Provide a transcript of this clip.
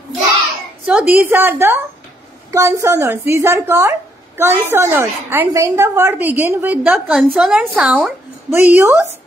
Z. So these are the consonants. These are called consonants. And when the word begin with the consonant sound, we use